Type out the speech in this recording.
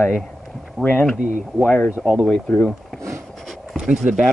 I ran the wires all the way through into the battery.